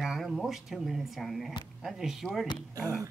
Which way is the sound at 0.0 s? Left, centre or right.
Centre.